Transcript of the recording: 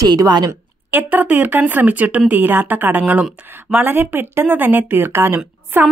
ചേരുവാനും എത്ര തീർക്കാൻ ശ്രമിച്ചിട്ടും തീരാത്ത കടങ്ങളും വളരെ പെട്ടെന്ന് തന്നെ തീർക്കാനും.